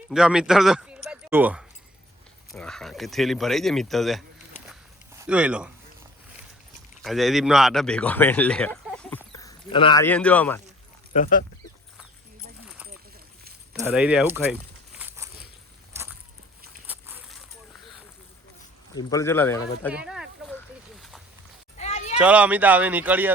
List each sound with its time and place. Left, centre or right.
0.1 s speech: centre
4.7 s walk: centre
7.0 s speech: centre
11.1 s speech: centre
12.6 s a sound: centre
18.9 s speech: centre
20.9 s a sound: centre
21.8 s a sound: centre
22.2 s speech: centre